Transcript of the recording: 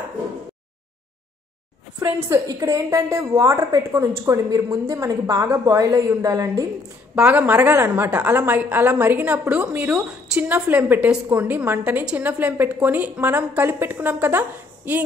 Friends, ఇక్కడ ఏంటంటే water పెట్టుకొని ఉంచుకోండి మీరు ముందే. మనకి బాగా బాయిల్ అయ్యి ఉండాలండి, బాగా మరగాలన్నమాట. అలా మరిగినప్పుడు మీరు చిన్న ఫ్లేమ్ పెట్టేసుకోండి మంటని. చిన్న ఫ్లేమ్ పెట్టుకొని మనం కలిపి పెట్టుకున్నాం కదా ఈ